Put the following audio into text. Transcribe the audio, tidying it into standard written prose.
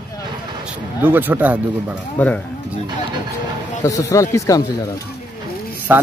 दो गो छोटा है, दो गो बड़ा। बड़ा है। जी। तो ससुराल किस काम से जा रहा था?